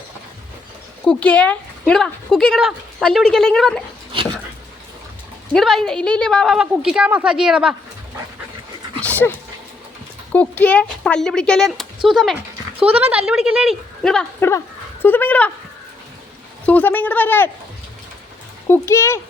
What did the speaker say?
കുക്കിയേ, ഇങ്ങോട്ട് വാ. കുക്കി, ഇങ്ങോട്ട് വാ. തല്ല് പിടിക്കല്ലേ, ഇങ്ങോട്ട് വന്നേ. ഇങ്ങോട്ട് വാ. ഇല്ല ഇല്ല, വാ വാ വാ. കുക്കിക്കാ മസാജ് ചെയ്യണം, വാ. ശ്ശെ. കുക്കിയെ, തല്ല് പിടിക്കല്ലേ. സൂസമ്മേ, സൂസമ്മേ, തല്ല് പിടിക്കല്ലേടി. ഇങ്ങോട്ട് വാ, ഇങ്ങോട്ട് വാ. സൂസമ്മ, ഇങ്ങോട്ട് വാ. സൂസമ്മ, ഇങ്ങോട്ട് വരാൻ. കുക്കിയേ.